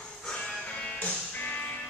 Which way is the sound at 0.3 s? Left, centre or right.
Centre.